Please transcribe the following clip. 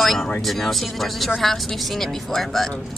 Right here now, see the Jersey Shore house. We've seen it before, but.